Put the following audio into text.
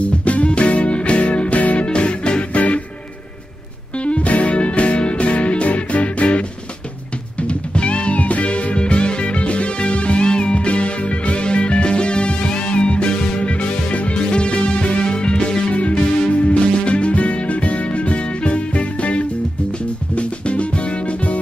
(no speech)